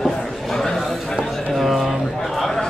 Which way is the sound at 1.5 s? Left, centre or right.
Centre.